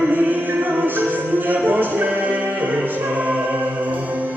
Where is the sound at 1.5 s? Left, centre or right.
Right.